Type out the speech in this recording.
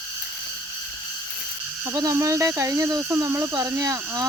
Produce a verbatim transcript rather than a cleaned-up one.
അപ്പോൾ നമ്മളുടെ കഴിഞ്ഞ ദിവസം നമ്മൾ പറഞ്ഞ ആ.